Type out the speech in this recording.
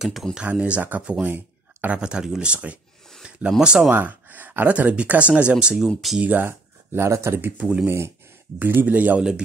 N tʋg n tãag ne zakã pʋgẽ, a ra pa tar yʋlsge. La moasã wã a ra tara bi-kãsengã zɛmsã yʋʋm piiga, la a ra tar bi-puglme, bi-ribla yao la.